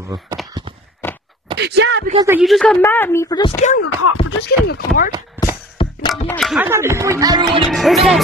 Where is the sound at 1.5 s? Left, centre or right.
Right.